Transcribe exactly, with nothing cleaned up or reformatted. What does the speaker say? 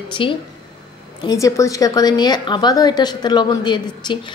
এই যে পরিষ্কার করে নিয়ে আবারও এটার সাথে লবণ দিয়ে দিচ্ছি।